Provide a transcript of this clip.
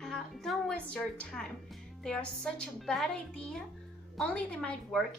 Don't waste your time. They are such a bad idea. Only they might work.